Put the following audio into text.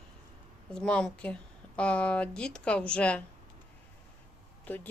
З мамки. А дітка вже тоді.